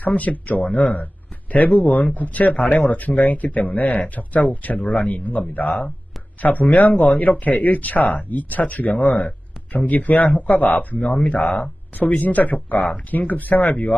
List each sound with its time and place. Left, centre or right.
0.0 s speech: left
10.6 s speech: left